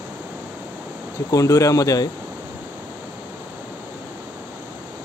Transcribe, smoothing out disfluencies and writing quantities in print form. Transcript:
जे कोंडुऱ्यामध्ये आहे.